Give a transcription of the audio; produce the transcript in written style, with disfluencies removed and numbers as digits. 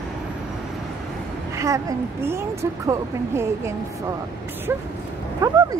Haven't been to Copenhagen for probably